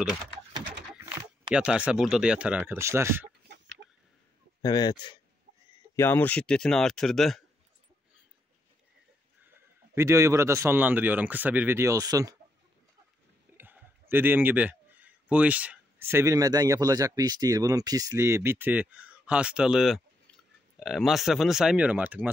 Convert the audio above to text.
Yatarsa burada da yatar arkadaşlar. Evet. Yağmur şiddetini artırdı. Videoyu burada sonlandırıyorum. Kısa bir video olsun. Dediğim gibi bu iş sevilmeden yapılacak bir iş değil. Bunun pisliği, biti, hastalığı, masrafını saymıyorum artık.